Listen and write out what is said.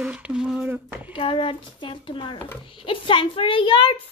Tomorrow. Garage sale tomorrow. It's time for a yard.